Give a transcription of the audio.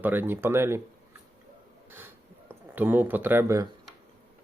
Передній панелі. Тому потреби.